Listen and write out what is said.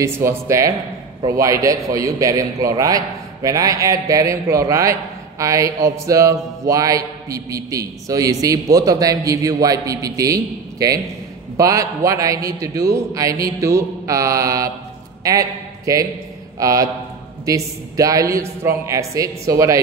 This was there, provided for you, barium chloride. When I add barium chloride, I observe white PPT. So you see, both of them give you white PPT, okay? But what I need to do, I need to add, okay, this dilute strong acid. So what I